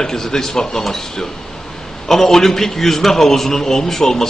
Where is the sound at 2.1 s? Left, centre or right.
Centre.